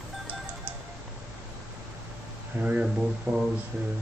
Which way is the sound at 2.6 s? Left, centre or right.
Centre.